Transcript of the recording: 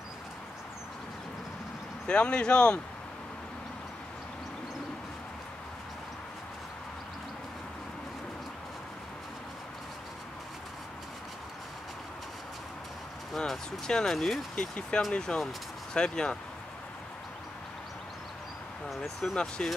Ferme les jambes. Voilà, soutiens la nuque et qui ferme les jambes. Très bien. Voilà, laisse-le marcher.